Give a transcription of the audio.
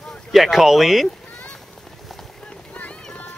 Yeah, Colleen.